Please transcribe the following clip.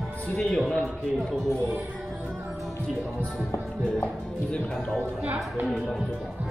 实体有，那你可以透过自己的方式，对，就是看保护卡都可以帮你做保护。